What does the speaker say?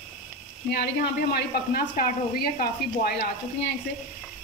निहारी यहाँ पे हमारी पकना स्टार्ट हो गई है, काफ़ी बॉयल आ चुकी हैं इसे।